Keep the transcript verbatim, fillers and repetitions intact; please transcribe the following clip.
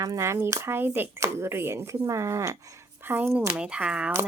ำนะ มีไพ่เด็กถือเหรียญขึ้นมา ไพ่หนึ่งไม้เท้านะ